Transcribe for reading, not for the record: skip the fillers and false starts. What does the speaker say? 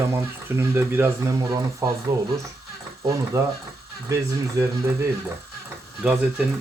Zaman tütününde biraz nem oranı fazla olur. Onu da bezin üzerinde değil de gazetenin